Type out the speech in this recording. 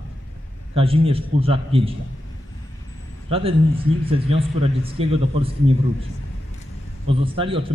Kazimierz Pużak 5 lat. Żaden z nich ze Związku Radzieckiego do Polski nie wrócił. Pozostali.